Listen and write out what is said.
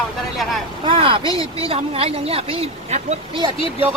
จะได้เรียกให้ ป้าพี่ทำไงอย่างเงี้ยพี่แอบรถพี่อาชีพเดียว